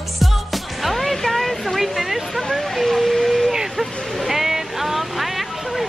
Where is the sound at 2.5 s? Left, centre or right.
Centre.